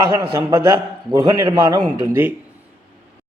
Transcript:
వాహన సంపద, గృహ నిర్మాణం ఉంటుంది.